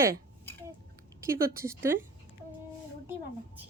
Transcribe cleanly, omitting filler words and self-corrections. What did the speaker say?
কি করছিস তুই? রুটি বানাচ্ছি।